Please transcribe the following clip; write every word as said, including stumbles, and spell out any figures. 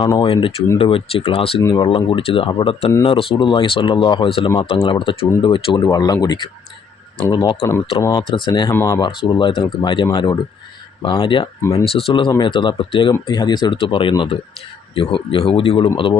എന്റെ ചുണ്ട് വെച്ച് ഗ്ലാസ്സിൽ നിന്ന് വെള്ളം കുടിച്ചത്, അവിടെ തന്നെ റസൂലുള്ളാഹി സ്വല്ലല്ലാഹു അലൈഹി വസല്ലമ തങ്ങൾ അവിടുത്തെ ചുണ്ട് വെച്ചുകൊണ്ട് വെള്ളം കുടിക്കും. നിങ്ങൾ നോക്കണം, എത്രമാത്രം സ്നേഹമാ റസൂലുള്ളാഹി തങ്ങൾക്ക് ഭാര്യമാരോട്. ഭാര്യ മെൻസസുള്ള സമയത്ത്, അതാ പ്രത്യേകം ഈ ഹദീസ് എടുത്തു പറയുന്നത്, യഹൂ യഹൂദികളും അതുപോലെ.